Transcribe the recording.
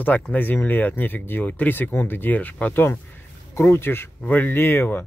Так на земле от нефиг делать. 3 секунды держишь, потом крутишь влево.